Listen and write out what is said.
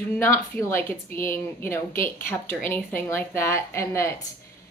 Do not feel like it's being, you know, gate kept or anything like that, and that